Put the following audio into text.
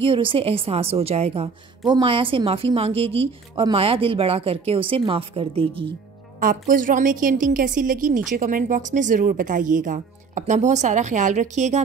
और उसे एहसास हो जाएगा। वो माया से माफ़ी मांगेगी और माया दिल बड़ा करके उसे माफ़ कर देगी। आपको इस ड्रामे की एंडिंग कैसी लगी नीचे कमेंट बॉक्स में ज़रूर बताइएगा। अपना बहुत सारा ख्याल रखिएगा।